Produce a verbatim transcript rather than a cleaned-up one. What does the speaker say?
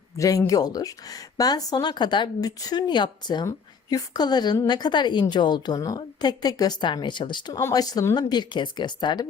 rengi olur. Ben sona kadar bütün yaptığım yufkaların ne kadar ince olduğunu tek tek göstermeye çalıştım. Ama açılımını bir kez gösterdim.